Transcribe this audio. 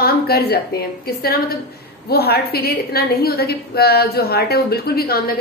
काम कर जाते हैं। किस तरह, मतलब वो हार्ट फेलियर इतना नहीं होता कि जो हार्ट है वो बिल्कुल भी काम ना।